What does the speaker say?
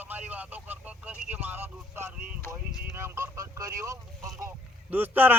તમારી વાતો કરતો જ ખરી કે મારા દોસ્તાર છે ને ભાઈ છે ને એમ કરતો જ ખરી હો બંકો. દોસ્તાર.